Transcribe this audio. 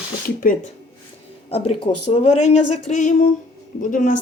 Покипить абрикосове варення, закриємо. Буде у нас.